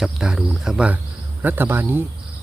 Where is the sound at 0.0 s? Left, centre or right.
Centre.